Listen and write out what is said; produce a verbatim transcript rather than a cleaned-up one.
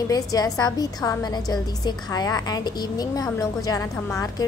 Base जैसा भी था मैंने जल्दी से खाया। एंड इवनिंग में हम लोगों को जाना था मार्केट।